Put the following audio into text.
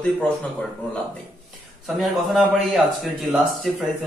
পড়াশোনা করেন কোনো লাভ নেই। আমি আর কথা না বাড়িয়ে আজকের যে লাস্ট যে ফ্রেজ।